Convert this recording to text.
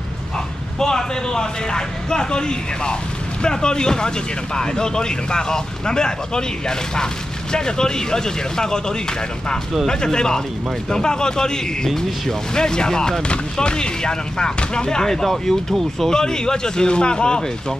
啊，无偌济，无偌济来，我多利鱼的无？要多利鱼我共我招一个200的，多利鱼200块，人欲来无？多利鱼也200，这只多利鱼我招一个200块，多利鱼来200，来食这无？200块多利鱼。民雄，你食无？多利鱼也200，你可以到 YouTube 搜寻多利鱼我招一个200块。